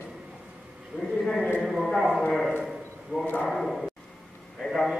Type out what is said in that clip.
พื้นที่แห้งเรียงจำนวน9อำเภอรวม36ในครั้งนี้